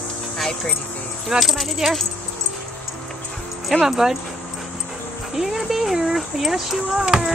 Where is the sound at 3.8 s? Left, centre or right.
Centre.